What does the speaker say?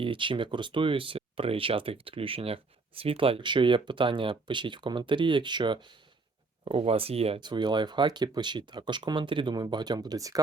І чим я користуюсь при частих відключеннях світла. Якщо є питання, пишіть в коментарі. Якщо у вас є свої лайфхаки, пишіть також коментарі. Думаю, багатьом буде цікаво.